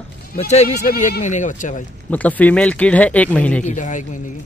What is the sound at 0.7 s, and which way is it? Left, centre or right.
Speech, left.